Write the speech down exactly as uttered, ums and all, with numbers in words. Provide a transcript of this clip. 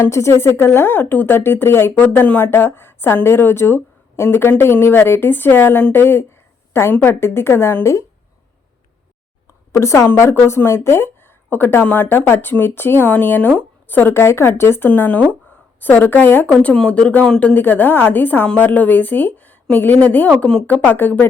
Lunch చేసే కల్లా two thirty three అయిపోద్ది అనమాట సండే రోజు. ఎందుకంటే ఇన్ని వెరైటీస్ చేయాలంటే టైం పట్టిద్ది కదా అండి. ఇప్పుడు సాంబార్ కోసం అయితే ఒక టమాటా, పచ్చిమిర్చి, ఆనియను, సొరకాయ కట్ చేస్తున్నాను. సొరకాయ కొంచెం ముదురుగా ఉంటుంది కదా, అది సాంబార్లో వేసి మిగిలినది ఒక ముక్క పక్కకు.